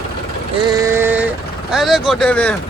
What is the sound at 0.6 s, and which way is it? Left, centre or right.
Speech, centre.